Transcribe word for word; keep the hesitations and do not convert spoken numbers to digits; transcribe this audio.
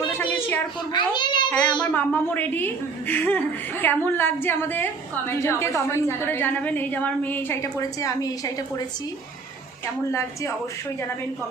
তোমাদের সঙ্গে শেয়ার করব। হ্যাঁ, আমার মাম্মামও রেডি। কেমন লাগছে আমাদের দুজনকে কমেন্ট করে জানাবেন। এই যে আমার মেয়ে এই শাড়িটা পরেছে, আমি এই শাড়িটা পরেছি, কেমন লাগছে অবশ্যই জানাবেন।